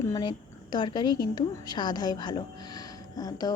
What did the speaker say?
মানে তরকারি কিন্তু স্বাদ হয় ভালো। তো।